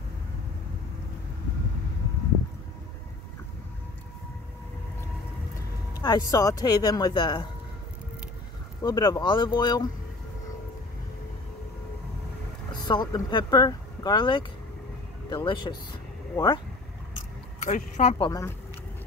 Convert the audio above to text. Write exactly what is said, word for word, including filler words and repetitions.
I saute them with a little bit of olive oil, salt and pepper, garlic. Delicious. Or I just chomp on them.